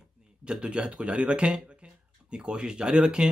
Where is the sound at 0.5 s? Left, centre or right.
Right.